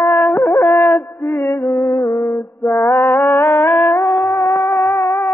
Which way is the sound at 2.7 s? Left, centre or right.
Left.